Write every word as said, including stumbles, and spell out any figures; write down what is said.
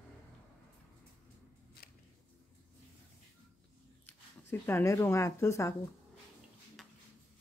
Sidane rong atus aku.